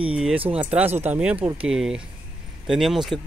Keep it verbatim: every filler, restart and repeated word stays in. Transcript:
Y es un atraso también porque teníamos que